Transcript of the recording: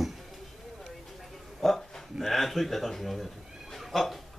Ah, il y a un truc, attends, je vais enlever un truc. Ah.